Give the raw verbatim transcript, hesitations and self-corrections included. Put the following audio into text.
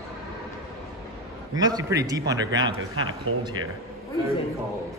You must be pretty deep underground because it's kind of cold here. Very cold.